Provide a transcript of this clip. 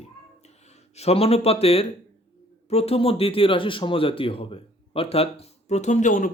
সমানুপাতের প্রথম ও দ্বিতীয় রাশি সমজাতীয় হবে, অর্থাৎ প্রথম যে